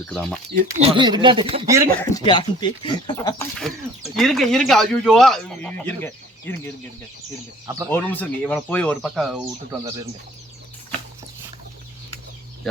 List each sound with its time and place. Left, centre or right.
0.0 s speech: centre
0.5 s speech: centre
2.1 s speech: centre
4.1 s speech: centre
7.9 s speech: centre